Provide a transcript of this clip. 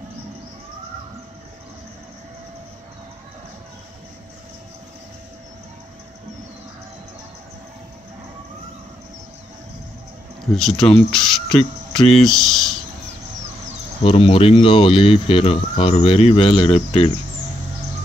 These drumstick trees or Moringa oleifera are very well adapted.